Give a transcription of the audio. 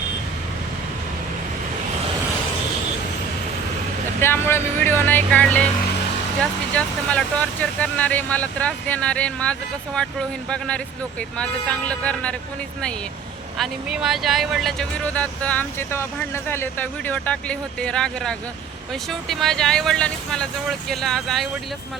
तर त्यामुळे मी व्हिडिओ नाही काढले. जास्तीत जास्त मला टॉर्चर करणारे, मला त्रास देणारे आणि माझं कसं वाटोळं होईन बघणारेच लोक आहेत. माझं चांगलं करणारे कोणीच नाही आहे. आणि मी माझ्या आईवडिलाच्या विरोधात आमचे तेव्हा भांडणं झाले होते, व्हिडिओ टाकले होते राग राग, पण शेवटी माझ्या आईवडिलांनीच मला जवळ केलं. आज आईवडीलच मला.